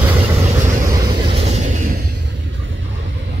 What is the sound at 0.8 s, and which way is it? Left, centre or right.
Vehicle, centre.